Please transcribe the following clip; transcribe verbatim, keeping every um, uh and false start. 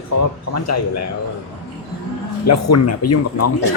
เขาเขามั่นใจอยู่แล้ว แล้วคุณน่ะไปยุ่งกับน้องผม